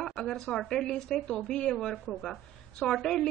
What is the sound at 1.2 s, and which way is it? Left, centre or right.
A woman's voice, centre.